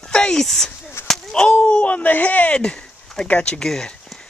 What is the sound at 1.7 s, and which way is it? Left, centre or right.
Speech, left.